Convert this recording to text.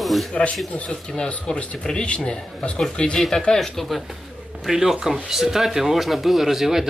Рассчитан все-таки на скорости приличные, поскольку идея такая, чтобы при легком сетапе можно было развивать.